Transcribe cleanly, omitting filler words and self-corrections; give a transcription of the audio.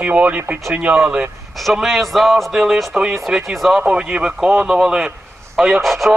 Волі підчиняли, що ми завжди лиш Твої святі заповіді виконували, а якщо